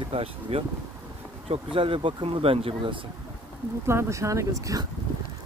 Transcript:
Karşılıyor. Çok güzel ve bakımlı bence burası. Bulutlar da şahane gözüküyor.